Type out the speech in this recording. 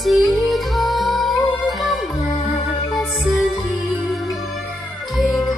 是土今日不相見。祈。